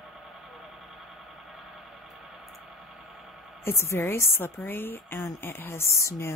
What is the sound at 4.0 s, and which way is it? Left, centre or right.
A woman's voice, left.